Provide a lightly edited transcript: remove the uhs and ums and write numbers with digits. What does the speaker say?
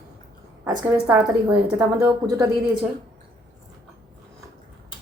আজকে বেশ তাড়াতাড়ি হয়ে গেছে। তার মধ্যে ও পুজোটা দিয়ে দিয়েছে।